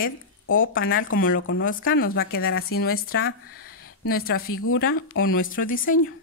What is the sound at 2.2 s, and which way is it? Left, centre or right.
Speech, left.